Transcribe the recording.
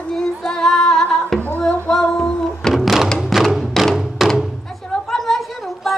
Ninsala.